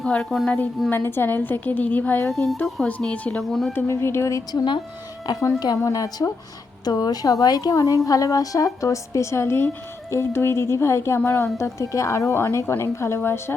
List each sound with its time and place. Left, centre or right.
0.0 s speech: centre
0.9 s a woman's voice: left; by 3.4 s centre
3.4 s speech: centre
3.7 s a woman's voice: left
5.2 s a woman's voice: left
5.8 s a woman's voice: left
6.8 s a woman's voice: left